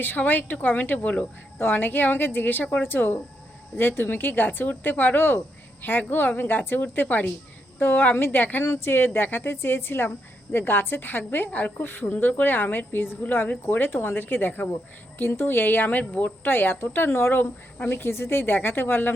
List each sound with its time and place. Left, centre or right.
0.3 s speech: left
8.6 s speech: left